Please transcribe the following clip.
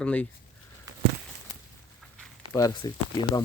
Гарний персик такий грам.